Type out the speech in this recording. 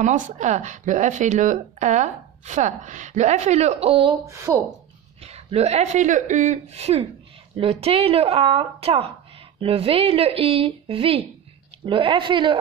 Prononce A. Le F et le A, F. Le F et le O, faux. Le F et le U, fu. Le T et le A, ta. Le V et le I, vi. Le F et le